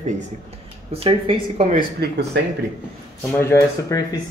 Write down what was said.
O Surface, como eu explico sempre, é uma joia superficial.